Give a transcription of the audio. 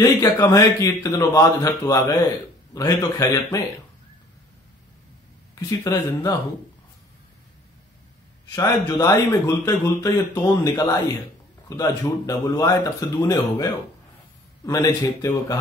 यही क्या कम है कि इतने दिनों बाद इधर तो आ गए, रहे तो खैरियत में। किसी तरह जिंदा हूं। शायद जुदाई में घुलते घुलते ये तोंद निकल आई है। खुदा झूठ न बुलवाए, तब से दूने हो गए हो। मैंने झेपते हुए कहा।